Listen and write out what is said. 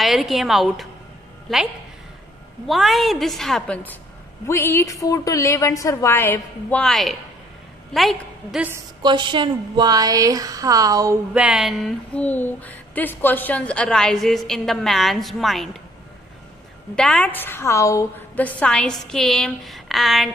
Came out. Like, why this happens? We eat food to live and survive. Why? Like this question, why, how, when, who, this questions arises in the man's mind. That's how the science came and